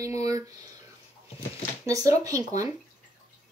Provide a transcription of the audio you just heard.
Anymore. This little pink one.